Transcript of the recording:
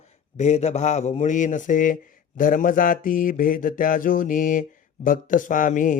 भेदभाव मुळी नसे, धर्मजाती भेद त्याजोनी, भक्त स्वामी.